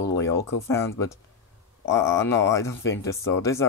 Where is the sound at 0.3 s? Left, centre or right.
Centre.